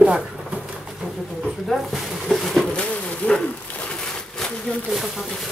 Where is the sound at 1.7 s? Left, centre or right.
Centre.